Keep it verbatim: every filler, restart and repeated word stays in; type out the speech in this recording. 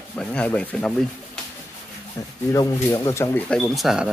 Bánh hai mươi bảy phẩy năm inch. Ghi đông thì cũng được trang bị tay bấm xả.